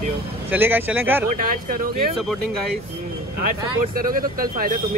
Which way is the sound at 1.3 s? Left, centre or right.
Right.